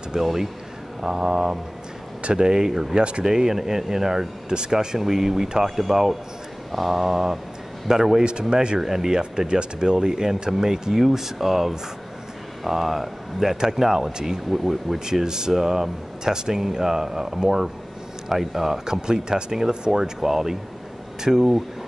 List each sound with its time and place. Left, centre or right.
0.2 s speech: centre
3.0 s speech: right
3.3 s speech: centre
4.5 s speech: right
8.2 s speech: right
8.7 s speech: centre
9.5 s speech: right; by 15.0 s centre
15.2 s speech: right
15.5 s speech: centre
16.3 s speech: right; by 18.8 s centre
18.9 s speech: right
20.0 s speech: centre